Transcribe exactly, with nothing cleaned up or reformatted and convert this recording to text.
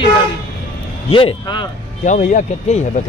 ये गाड़ी। ये हाँ। क्या भैया कितनी है बता?